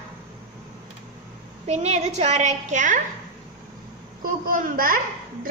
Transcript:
പിന്നെ ഇത് ചൊരക്ക, കുക്കുംബർ.